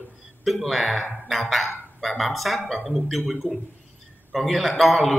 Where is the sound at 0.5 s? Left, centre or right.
Centre.